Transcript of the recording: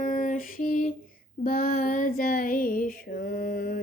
বাঁশি বাজায়।